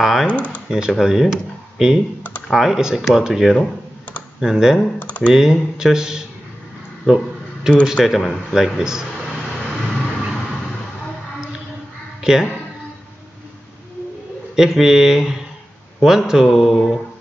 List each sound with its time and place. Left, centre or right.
0.0 s speech: centre
0.3 s speech: left
0.7 s speech: centre
4.9 s speech: left
5.3 s speech: centre
7.8 s speech: centre
9.8 s vehicle: centre
12.2 s speech: centre
14.5 s speech: centre
16.4 s a sound: centre